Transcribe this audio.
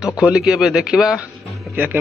ତ ଖୋଲିକି ଏବେ ଦେଖିବା। ଦେଖିବା।